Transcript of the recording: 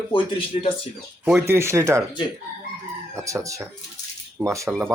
35 litre ছিল। 35 litre? জি। আচ্ছা আচ্ছা, মাশাল্লাহ।